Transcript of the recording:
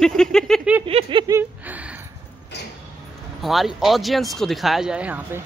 हमारी ऑडियंस को दिखाया जाए यहाँ पे।